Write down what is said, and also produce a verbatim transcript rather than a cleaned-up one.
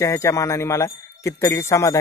ह्याच्या मानाने मला कितीतरी समाधान.